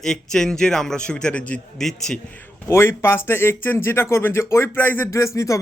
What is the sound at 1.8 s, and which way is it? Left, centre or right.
Speech, centre.